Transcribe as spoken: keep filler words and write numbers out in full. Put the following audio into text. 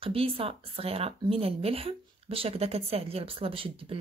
قبيصه صغيرة من الملح باش هكذا كتساعد لي البصله باش تدبل.